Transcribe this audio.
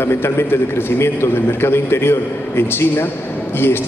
Fundamentalmente del crecimiento del mercado interior en China y.